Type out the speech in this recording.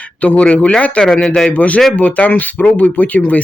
того регулятора, не дай Боже, бо там спробуй потім.